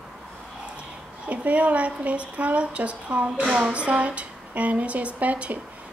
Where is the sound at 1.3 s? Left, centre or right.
Right.